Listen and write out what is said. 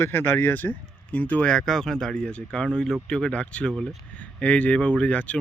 এখানে দাঁড়িয়ে আছে, কিন্তু ও একা ওখানে দাঁড়িয়ে আছে, কারণ ওই লোকটি ওকে ডাকছিল বলে। এই যে এবার উড়ে যাচ্ছে।